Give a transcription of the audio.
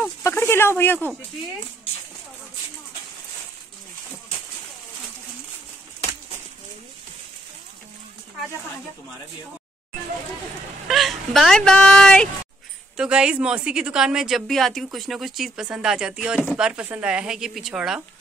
पकड़ के लाओ भैया को। Bye bye. तो गाइज मौसी की दुकान में जब भी आती हूँ कुछ ना कुछ चीज़ पसंद आ जाती है और इस बार पसंद आया है ये पिछौड़ा।